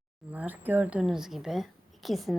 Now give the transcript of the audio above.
Bunlar gördüğünüz gibi ikisini.